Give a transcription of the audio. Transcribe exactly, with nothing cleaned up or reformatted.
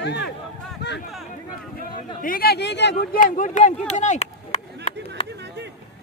ठीक है ठीक है, good game good game, କିଛି ନାହିଁ।